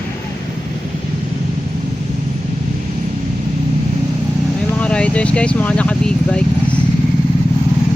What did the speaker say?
May mga riders guys, mga naka big bikes.